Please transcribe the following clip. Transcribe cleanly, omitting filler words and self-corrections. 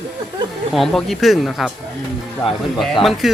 หอมเพราะขี้ผึ้งนะครับ ได้เพิ่นบ่ มันคือ